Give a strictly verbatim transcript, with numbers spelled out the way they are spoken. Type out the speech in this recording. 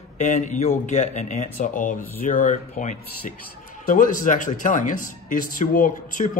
and you'll get an answer of zero point six. So what this is actually telling us is to walk two point